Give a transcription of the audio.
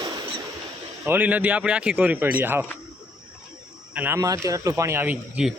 ઓલી નદી આપણી આખી કોરી પડી હાવ, અને આમાં અત્યારે આટલું પાણી આવી ગયું.